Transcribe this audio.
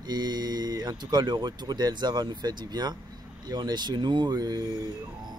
Et en tout cas, le retour d'Elsa va nous faire du bien. Et on est chez nous.